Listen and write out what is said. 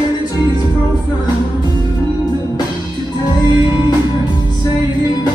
Energy is profound. Today, saying it.